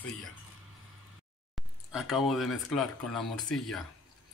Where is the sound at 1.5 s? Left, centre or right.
Centre.